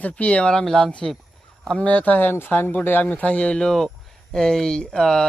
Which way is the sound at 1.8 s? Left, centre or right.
Left.